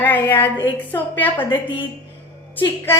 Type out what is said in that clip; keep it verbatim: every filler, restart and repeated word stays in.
आहे आज एक सोप्या पद्धतीत चिकन.